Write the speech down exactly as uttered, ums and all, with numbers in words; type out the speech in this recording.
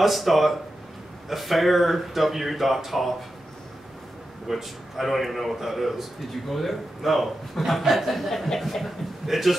Us dot affair w dot top, which I don't even know what that is. Did you go there? No. It just.